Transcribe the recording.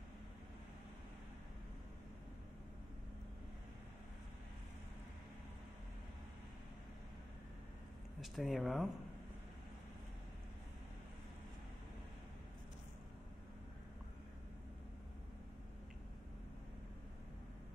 Just turn it around.